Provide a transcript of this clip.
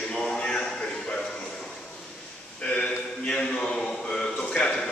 Cerimonia per il 4 novembre. Mi hanno toccato.